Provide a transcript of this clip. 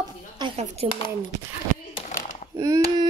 I have too many.